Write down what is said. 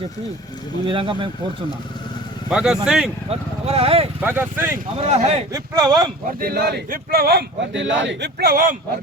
చెప్పి ఈ విధంగా మేము కోరుతున్నాం. భగత్ సింగ్, భగత్ సింగ్, విప్లవం, విప్లవం, విప్లవం.